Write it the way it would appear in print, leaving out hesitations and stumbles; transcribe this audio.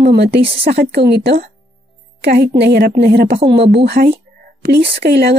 Mamatay sa sakit kong ito. Kahit nahirap na hirap akong mabuhay, please, kailangan.